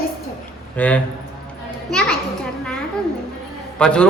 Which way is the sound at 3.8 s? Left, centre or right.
Centre.